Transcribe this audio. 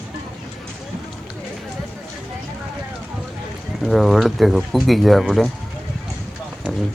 વડતે તો પૂગી ગયા આપણે.